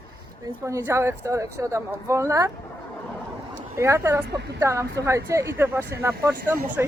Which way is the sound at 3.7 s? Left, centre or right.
Centre.